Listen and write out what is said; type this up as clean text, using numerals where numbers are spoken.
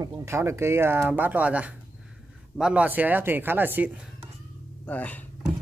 Cũng tháo được cái bát loa ra. Bát loa CF thì khá là xịn. Đây.